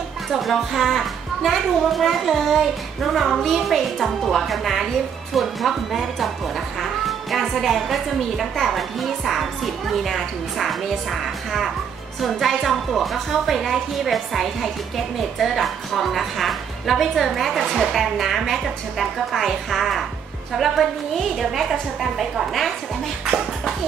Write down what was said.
จบแล้วค่ะ น่าดูมากๆเลย น้องๆรีบไปจองตั๋วกันนะ รีบชวนคุณพ่อคุณแม่ไปจองตั๋วนะคะ การแสดงก็จะมีตั้งแต่วันที่ 30 มีนาถึง 3 เมษาค่ะ สนใจจองตั๋วก็เข้าไปได้ที่เว็บไซต์ thaiticketmajor.com นะคะ แล้วไปเจอแม่กับเชอแตมนะ แม่กับเชอแตมก็ไปค่ะสำหรับวันนี้เดี๋ยวแม่กับเชอแตมไปก่อนนะเชอแตมแม่โอเค